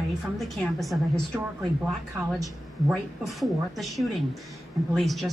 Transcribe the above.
From the campus of a historically black college right before the shooting. And police just